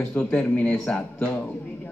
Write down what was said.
Questo termine esatto.